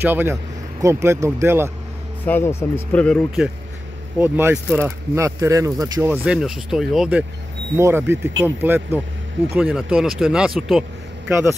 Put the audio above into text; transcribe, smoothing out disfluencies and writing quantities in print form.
Kompletnog dela saznao sam iz prve ruke od majstora na terenu, znači ova zemlja što stoji ovde mora biti kompletno uklonjena. To je ono što je nasuto kada